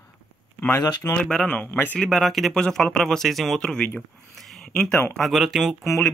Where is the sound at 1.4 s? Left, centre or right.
Left.